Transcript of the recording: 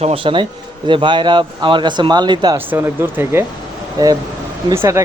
সমস্যা নাই। যে ভাইরা আমার কাছে মাল নিতে আসছে অনেক দূর থেকে, মিশাটা।